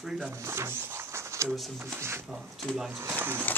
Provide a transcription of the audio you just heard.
Three dimensions, they were some distance apart. The two lines were skewed.